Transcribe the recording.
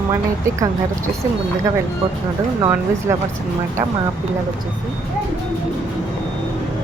అయితే కంగారు వచ్చేసి ముందుగా వెళ్ళిపోతున్నాడు. Non veg lovers అనమాట మా పిల్లలు వచ్చేసి.